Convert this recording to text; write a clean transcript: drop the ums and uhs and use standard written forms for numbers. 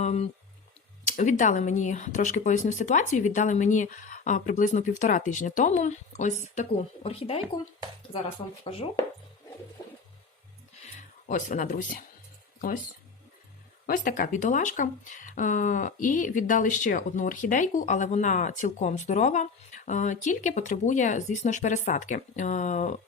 Віддали мені, трошки поясню ситуацію, віддали мені приблизно півтора тижня тому ось таку орхідейку. Зараз вам покажу. Ось вона, друзі. Ось. Ось така бідолашка. І віддали ще одну орхідейку, але вона цілком здорова, тільки потребує, звісно ж, пересадки.